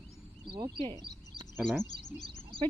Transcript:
Okay. అలా.